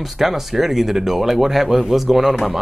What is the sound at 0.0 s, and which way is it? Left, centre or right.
A man's voice, centre.